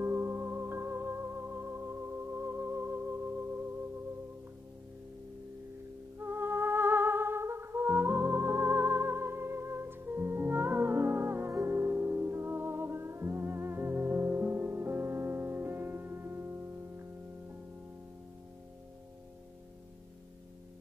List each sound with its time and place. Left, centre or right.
0.0 s music: right
6.1 s music: right